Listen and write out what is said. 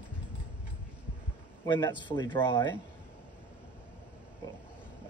When that's fully dry, well,